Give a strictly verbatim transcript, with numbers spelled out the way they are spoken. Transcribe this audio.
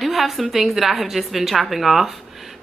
I do have some things that I have just been chopping off.